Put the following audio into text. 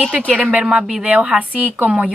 Y quieren ver más videos así como yo.